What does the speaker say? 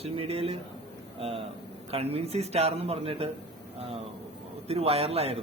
Social മീഡിയയിൽ convincing star എന്ന് പറഞ്ഞിട്ട് ഒത്തിരി വൈറലായിരുന്നു.